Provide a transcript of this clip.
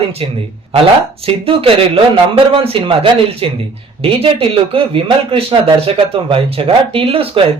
సాధించింది. అలా సిద్ధు కెరీర్ లో నంబర్ 1 సినిమాగా నిలిచింది. డీజే టిల్లుకు విమల్ కృష్ణ దర్శకత్వం వహించగా టిల్లు స్క్వేర్.